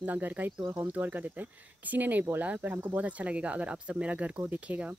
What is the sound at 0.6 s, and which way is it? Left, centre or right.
Speech, right.